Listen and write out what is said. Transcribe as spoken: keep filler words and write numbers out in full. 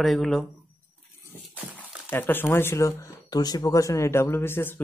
এগুলো। একটা সময় ছিল তুলসী প্রকাশনী ডাব্লিউবিসিএস।